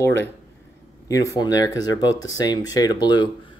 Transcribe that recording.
Florida uniform there because they're both the same shade of blue.